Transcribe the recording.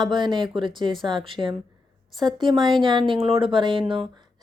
സ്നാപകനെക്കുറിച്ച് സാക്ഷ്യം. സത്യമായി ഞാൻ നിങ്ങളോട് പറയുന്നു,